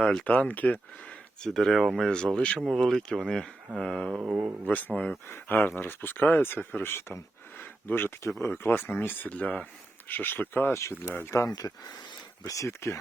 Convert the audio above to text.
Альтанки. Ці дерева ми залишимо великі, вони весною гарно розпускаються. Коротше, там дуже таке класне місце для шашлика чи для альтанки, бесідки.